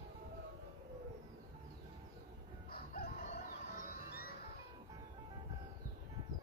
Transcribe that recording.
(no speech)